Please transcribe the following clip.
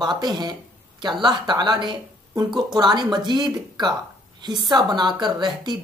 बातें हैं कि अल्लाह ताला ने उनको कुरान मजीद का हिस्सा बनाकर रहती।